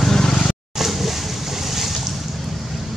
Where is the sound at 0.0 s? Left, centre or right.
Centre.